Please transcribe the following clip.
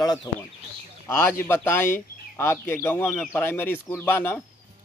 लड़त हुवन। आज बताई, आपके गाँव में प्राइमरी स्कूल बा ना?